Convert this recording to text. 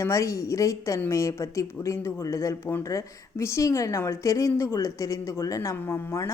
இந்த மாதிரி இறைத்தன்மையை பற்றி புரிந்து கொள்ளுதல் போன்ற விஷயங்களை நம்ம தெரிந்து கொள்ள தெரிந்து கொள்ள நம்ம மனம்.